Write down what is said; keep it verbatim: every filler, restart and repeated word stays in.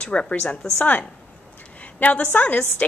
to represent the sun. Now the sun is